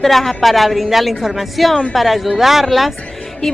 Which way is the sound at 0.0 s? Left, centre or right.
Centre.